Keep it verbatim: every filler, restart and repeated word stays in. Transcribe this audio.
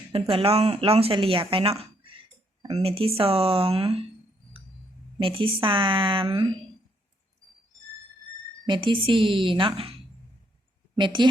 เพื่อนๆลองลองเฉลี่ยไปเนาะ เม็ดที่สอง เม็ดที่สาม เม็ดที่สี่เนาะ เม็ดที่